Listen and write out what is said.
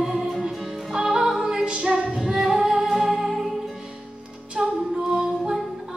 On a jet plane, don't know when.